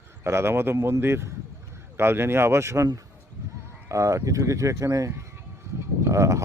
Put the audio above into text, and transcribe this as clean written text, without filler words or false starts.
রাধামাধব মন্দির, কালজানি আবাসন, কিছু কিছু এখানে।